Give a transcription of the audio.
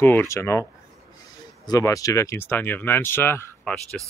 Kurczę, no. Zobaczcie, w jakim stanie wnętrze. Patrzcie,